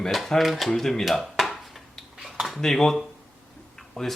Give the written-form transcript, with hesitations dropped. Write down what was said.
메탈 골드입니다. 근데 이거 어디서